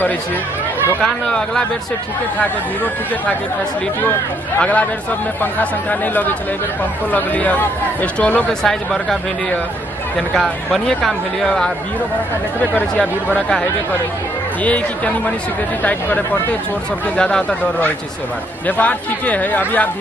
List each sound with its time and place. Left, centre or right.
1.0 s speech: centre
4.6 s speech: centre
8.5 s speech: centre
10.3 s speech: centre
14.6 s speech: left
17.2 s speech: centre
18.7 s speech: left